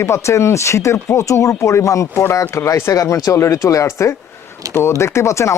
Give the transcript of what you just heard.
পাচ্ছেন শীতের প্রচুর পরিমাণ প্রোডাক্ট রাইসা গার্মেন্টসে অলরেডি চলে আসছে। তো দেখতে পাচ্ছেন।